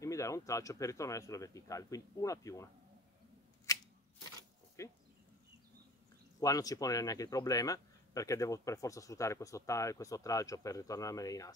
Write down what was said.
E mi darà un tralcio per ritornare sulla verticale, quindi una più una. Ok? Qua non ci pone neanche il problema, perché devo per forza sfruttare questo tralcio per ritornarmene in asse.